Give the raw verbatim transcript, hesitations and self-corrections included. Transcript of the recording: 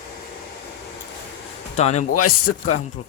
또 안에 뭐가 있을까 한번.